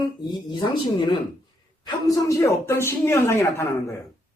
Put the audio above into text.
이 이상심리는 평상시에 없던 심리현상이 나타나는 거예요.